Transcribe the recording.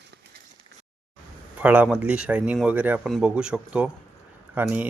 फळामधली shining वगैरे आपण बघू शकतो आणि.